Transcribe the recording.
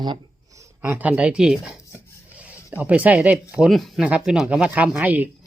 นะครับ ท่านใดที่ เอาไปใช้ได้ผลนะครับ พี่น้องก็มาถามหาอีก